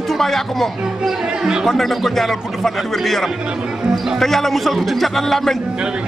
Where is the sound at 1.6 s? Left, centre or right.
Centre.